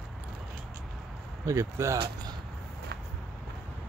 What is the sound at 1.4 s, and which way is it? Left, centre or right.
Speech, right.